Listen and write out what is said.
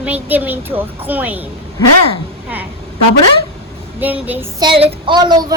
Make them into a coin. হ্যাঁ। হ্যাঁ। তারপরে? Then they sell it all over.